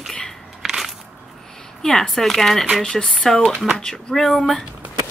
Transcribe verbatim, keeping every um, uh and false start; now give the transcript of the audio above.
Yeah, so again, there's just so much room.